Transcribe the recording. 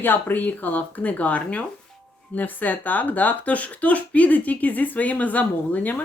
Я приїхала в книгарню. Не все так, да? Хто ж піде тільки зі своїми замовленнями?